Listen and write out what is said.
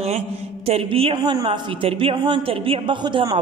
تربيع هون ما في تربيع، هون تربيع، باخذها مع.